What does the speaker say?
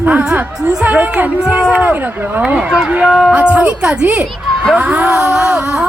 아, 두 사랑이 아니고 세 사랑이라고요. 아, 자기까지? 아.